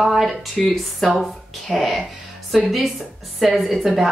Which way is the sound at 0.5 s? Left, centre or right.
Centre.